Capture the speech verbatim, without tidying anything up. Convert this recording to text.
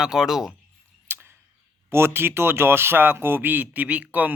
করো। প্রথিতযশা কবি ত্রিবিক্রম।